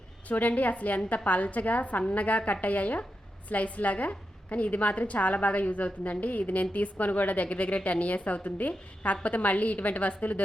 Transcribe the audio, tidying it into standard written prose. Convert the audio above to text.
చూడండి అసలు ఎంత పల్చగా సన్నగా కట్ అయ్యాయో స్లైస్ లాగా. కానీ ఇది మాత్రం చాలా బాగా యూజ్ అవుతుందండి. ఇది నేను తీసుకొని కూడా దగ్గర దగ్గర 10 ఇయర్స్ అవుతుంది. కాకపోతే మళ్ళీ ఇటువంటి వస్తువులు.